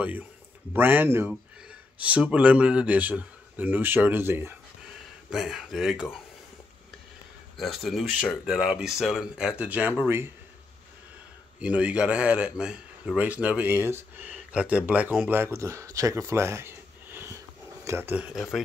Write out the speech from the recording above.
You. Brand new, super limited edition. The new shirt is in. Bam, there you go. That's the new shirt that I'll be selling at the Jamboree. You know, you gotta have that, man. The race never ends. Got that black on black with the checkered flag. Got the FHA.